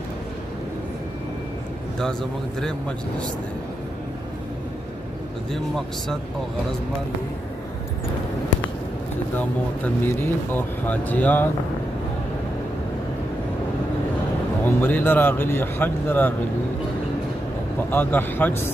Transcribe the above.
دا زموږ دریم مجلس دی. د دې مقصد او غرض باندې چې دا معتمرین او حاجیان عمرې له راغلي، حج له راغلي، او په هغه حج.